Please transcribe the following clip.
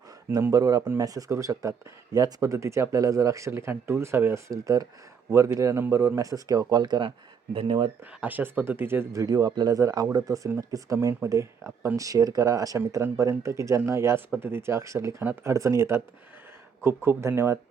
नंबरवर आपण मेसेज करू शकतात. याच पद्धतीचे आपल्याला जर अक्षरलिखाण टूल्स हवे असतील तर वर दिलेल्या नंबरवर मेसेज किंवा कॉल करा. धन्यवाद. अशाच पद्धतीचे व्हिडिओ आपल्याला जर आवडत असेल नक्कीच कमेंटमध्ये आपण शेअर करा अशा मित्रांपर्यंत की ज्यांना याच पद्धतीच्या अक्षरलिखाणात अडचणी येतात. खूप खूप धन्यवाद.